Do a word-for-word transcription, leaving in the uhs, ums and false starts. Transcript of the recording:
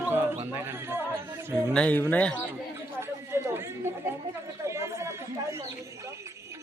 इवना इवना.